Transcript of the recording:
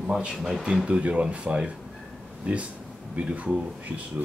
March 19, 2015, this beautiful Shih Tzu.